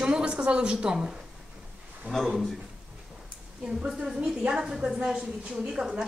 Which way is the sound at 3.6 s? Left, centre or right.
Centre.